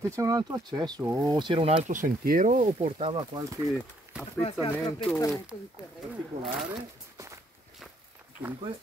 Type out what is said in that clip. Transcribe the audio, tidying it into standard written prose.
C'è un altro accesso, o c'era un altro sentiero o portava qualche appezzamento particolare. Comunque.